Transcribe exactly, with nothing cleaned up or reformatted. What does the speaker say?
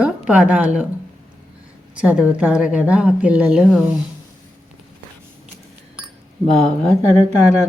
పదాలు చదువుతారు కదా పిల్లలు, బాగా చదువుతారు.